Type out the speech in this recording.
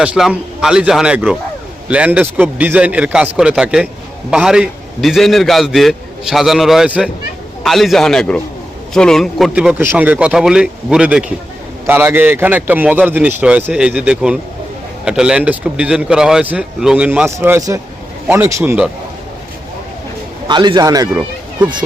আসলাম আলী জাহান agro landscape design এর কাজ করে থাকে। বাহারি ডিজাইনের গাছ দিয়ে সাজানো রয়েছে আলী জাহান এগ্রো। চলুন কর্তৃপক্ষের সঙ্গে কথা বলি, ঘুরে দেখি। তার আগে এখানে একটা মজার জিনিস রয়েছে, এই যে দেখুন একটা ল্যান্ডস্কেপ ডিজাইন করা হয়েছে, রঙিন মাছ রয়েছে, অনেক সুন্দর। আলী জাহান এগ্রো খুব।